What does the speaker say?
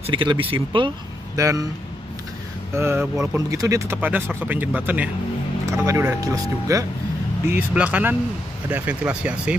Sedikit lebih simple dan walaupun begitu dia tetap ada start stop engine button ya, karena tadi udah ada keyless juga. Di sebelah kanan ada ventilasi AC.